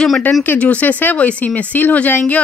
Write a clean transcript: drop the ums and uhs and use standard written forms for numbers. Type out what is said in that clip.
जो मटन के जूसेस है वो इसी में सील हो जाएंगे।